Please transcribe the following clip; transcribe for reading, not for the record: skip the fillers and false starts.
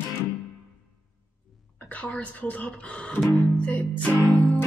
A car has pulled up. They don't.